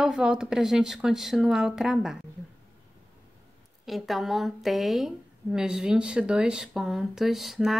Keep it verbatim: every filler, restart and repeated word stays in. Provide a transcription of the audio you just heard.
Eu volto pra gente continuar o trabalho. Então, montei meus vinte e dois pontos na